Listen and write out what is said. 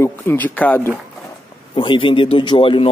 Indicado o revendedor de óleo.